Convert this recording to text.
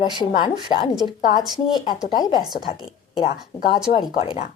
রাশির মানুষরা নিজের কাজ নিয়ে এতটাই ব্যস্ত থাকে, এরা গাজোয়ারি করে না।